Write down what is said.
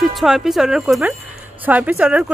6 piece order করবেন, 6 piece order.